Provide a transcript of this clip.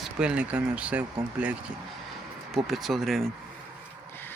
З пильниками все в комплекті по 500 гривень.